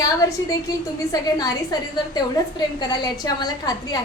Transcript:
यावर्षी देखील तुम्ही सगळे नारी सारीजवर तेवढंच प्रेम कराल याची आम्हाला खात्री आहे.